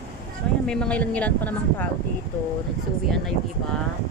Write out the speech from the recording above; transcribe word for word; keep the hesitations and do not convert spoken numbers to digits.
So ayan, may mga ilan-ilan pa namang tao dito. Nagsuwian na yung iba.